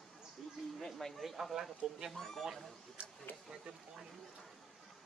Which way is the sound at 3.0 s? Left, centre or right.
Right.